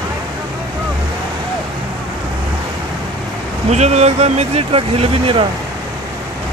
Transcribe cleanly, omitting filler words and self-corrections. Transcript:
मुझे तो लगता है मेरी ट्रक हिल भी नहीं रहा।